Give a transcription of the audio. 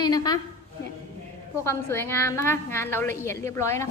นะคะเนี่ย เพื่อความสวยงามนะคะ งานเราละเอียดเรียบร้อยนะคะ